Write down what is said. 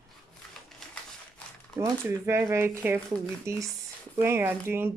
You want to be very, very careful with this when you are doing.